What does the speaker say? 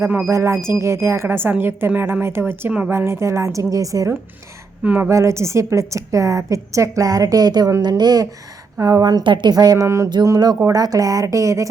Mobile launching అయితే అక్కడ సంయుక్త madam అయితే వచ్చి మొబైల్ని అయితే లాంచింగ్ చేశారు. మొబైల్ వచ్చేసి పిచ్చ క్లారిటీ అయితే ఉందండి. 135 mm జూమ్లో కూడా క్లారిటీ అయితే.